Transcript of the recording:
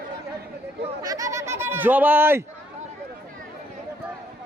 জবাই।